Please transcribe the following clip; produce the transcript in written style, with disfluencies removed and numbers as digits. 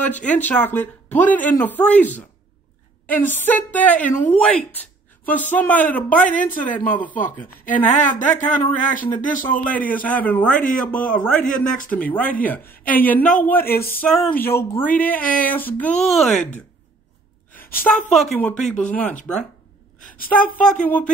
In chocolate, put it in the freezer, and sit there and wait for somebody to bite into that motherfucker and have that kind of reaction that this old lady is having right here, right here next to me, right here. And you know what? It serves your greedy ass good. Stop fucking with people's lunch, bruh. Stop fucking with